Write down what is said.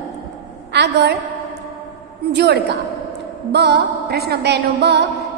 આગળ જોડકા. બ, પ્રશ્ન 2નો બ.